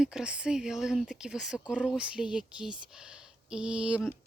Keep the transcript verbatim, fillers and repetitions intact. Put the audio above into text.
Красиві, але вони такі високорослі якісь. І